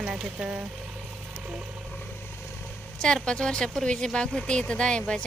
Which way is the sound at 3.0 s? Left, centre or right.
Centre.